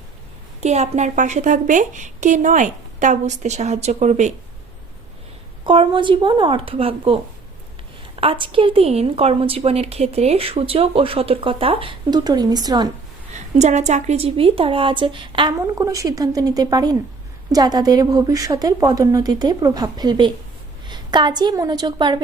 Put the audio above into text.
কে আপনার পাশে থাকবে, কে নয়, তা বুঝতে সাহায্য করবে। কর্মজীবন ও অর্থভাগ্য। আজকের দিন কর্মজীবনের ক্ষেত্রে সুযোগ ও সতর্কতা দুটোরই মিশ্রণ। যারা চাকরিজীবী, তারা আজ এমন কোনো সিদ্ধান্ত নিতে পারেন যা তাদের ভবিষ্যতের পদোন্নতিতে প্রভাব ফেলবে। কাজে মনোযোগ বাড়বে।